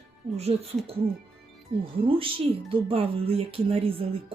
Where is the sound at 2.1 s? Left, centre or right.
Centre.